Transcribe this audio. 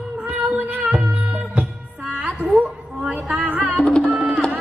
ภาวนา สาธุคอยตาตา